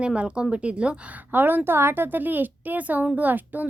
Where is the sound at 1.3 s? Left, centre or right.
Right.